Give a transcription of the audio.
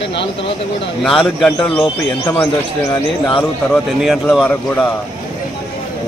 4 గంటల లోపు ఎంతమంది వచ్చినా కానీ 4 తర్వాత ఎన్ని గంటల వరకు కూడా.